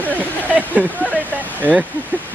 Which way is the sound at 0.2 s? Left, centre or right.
Right.